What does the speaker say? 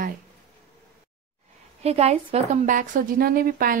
Hey guys, welcome back. So जिन्होंने भी pile